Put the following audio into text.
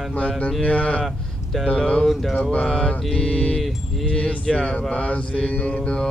မှန်သမျှ တလုံးတဝတည်း ဖြစ်ကြပါစေကုန်